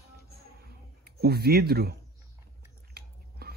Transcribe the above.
O vidro.